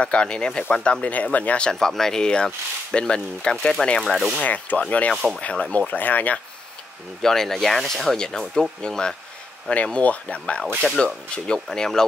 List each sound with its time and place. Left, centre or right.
0.0 s speech: centre
1.7 s speech: centre
4.0 s speech: centre
4.4 s speech: left
7.2 s speech: centre
10.8 s speech: centre